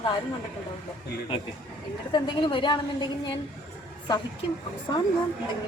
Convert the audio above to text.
ആരും കണ്ടിട്ടുണ്ടാവില്ല. എന്റെ അടുത്ത് എന്തെങ്കിലും വരികയാണെന്നുണ്ടെങ്കിൽ ഞാൻ സഹിക്കും. അവസാനം ഞാൻ എന്തെങ്കിലും.